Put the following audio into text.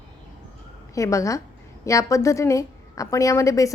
हे बघा, या पद्धतीने आपण यामध्ये बेसन.